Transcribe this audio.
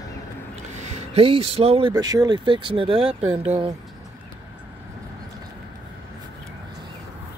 He's slowly but surely fixing it up, and